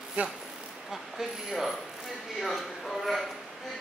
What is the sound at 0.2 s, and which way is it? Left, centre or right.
Speech, right.